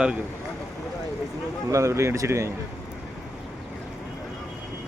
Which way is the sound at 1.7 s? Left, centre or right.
Right.